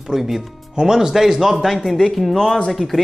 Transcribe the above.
Proibido. Romanos 10:9 dá a entender que nós é que